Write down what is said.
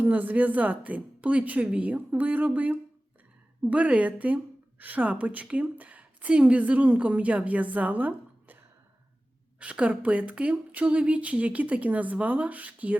Можна зв'язати плечові вироби, берети, шапочки. Цим візерунком я в'язала шкарпетки чоловічі, які так і назвала шкіра.